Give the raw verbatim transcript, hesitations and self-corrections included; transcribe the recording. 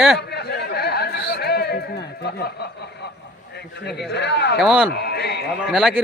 কেমন মেলা কি?